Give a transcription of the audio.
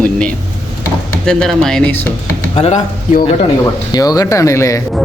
മുന്നേ ഇതെന്താണ് മയനീസോ? അല്ലടാ, യോഗട്ടാണ്, യോഗട്ട്. യോഗട്ടാണ് അല്ലേ?